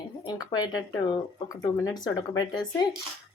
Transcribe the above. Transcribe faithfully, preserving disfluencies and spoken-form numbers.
ఇంకిపోయేటట్టు ఒక two minutes ఉడకబెట్టేసి.